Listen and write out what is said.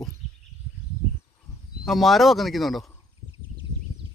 ആ മരമൊക്കെ നിൽക്കുന്നുണ്ടോ?